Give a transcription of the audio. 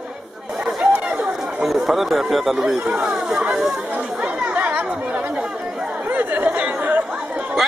Ogni parola è piata lu vedi.